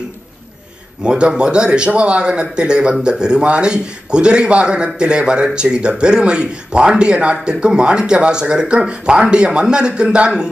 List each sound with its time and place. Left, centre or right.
1.0 s speech: centre